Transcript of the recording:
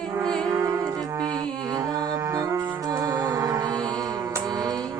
বিলাপ শোনে।